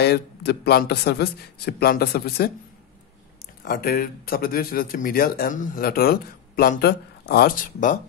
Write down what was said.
পায়ের যে planter surface, সেই প্লান্টার সারফেসে আর্টারির সাপ্লাই দেবে, সেটা হচ্ছে medial and lateral plantar arch বা।